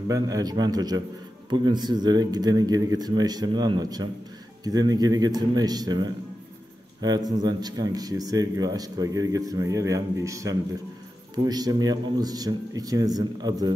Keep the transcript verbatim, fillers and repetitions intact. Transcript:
Ben Ercüment Hoca. Bugün sizlere gideni geri getirme işlemini anlatacağım. Gideni geri getirme işlemi hayatınızdan çıkan kişiyi sevgi ve aşkla geri getirmeye yarayan bir işlemdir. Bu işlemi yapmamız için ikinizin adı,